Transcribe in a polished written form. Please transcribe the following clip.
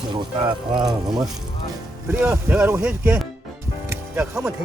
이러고 딱, 아, 너무. 그래요. 내가 이러고 해줄게. 야, 하면.